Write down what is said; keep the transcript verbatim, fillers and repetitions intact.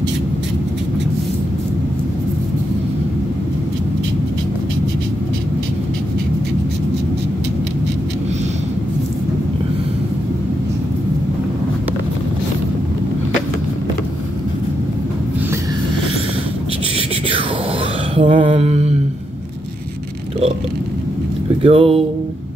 Um, oh, here we go.